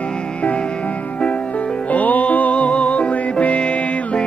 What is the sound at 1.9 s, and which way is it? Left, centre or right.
Music, left.